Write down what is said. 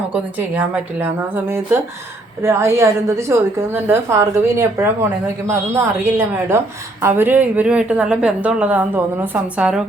നമുക്കൊന്നും ചെയ്യാൻ പറ്റില്ല. ആ സമയത്ത് ഈ അരുന്ധതി ചോദിക്കുന്നുണ്ട്, ഭാർഗവി ഇനി എപ്പോഴാണ് പോണേന്ന് ചോദിക്കുമ്പോൾ അതൊന്നും അറിയില്ല മാഡം, അവർ ഇവരുമായിട്ട് നല്ല ബന്ധമുള്ളതാണെന്ന് തോന്നുന്നു, സംസാരമൊക്കെ.